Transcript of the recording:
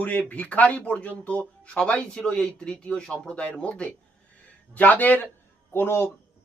ভিখারি পর্যন্ত সবাই ছিল এই তৃতীয় সম্প্রদায়ের মধ্যে, যাদের কোনো